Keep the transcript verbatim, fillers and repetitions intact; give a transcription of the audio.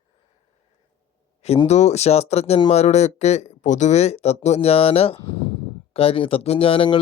ഹിന്ദു ശാസ്ത്രജ്ഞന്മാരുടെയൊക്കെ പൊതുവെ തത്വജ്ഞാന കാര്യ തത്വജ്ഞാനങ്ങൾ.